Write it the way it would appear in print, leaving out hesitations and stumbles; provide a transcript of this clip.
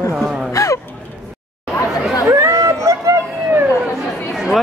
Brad, look at you! What?